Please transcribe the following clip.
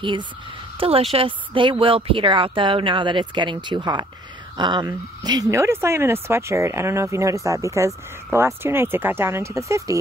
He's delicious. They will peter out though now that it's getting too hot. Notice I am in a sweatshirt. I don't know if you noticed that because the last two nights it got down into the 50s.